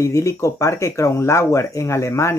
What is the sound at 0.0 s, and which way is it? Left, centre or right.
Speech, left.